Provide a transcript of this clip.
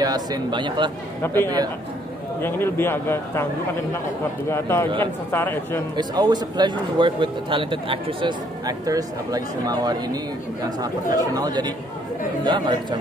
Yasin, banyak lah. Tapi ya, yang ini lebih agak canggung kan, bilang awkward juga atau ini kan secara action. It's always a pleasure to work with talented actresses, actors, apalagi si Mawar ini yang sangat profesional. Jadi enggak ada.